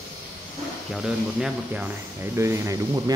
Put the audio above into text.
Kèo đơn 1 mét một kèo này. Đấy, đôi này đúng 1 mét.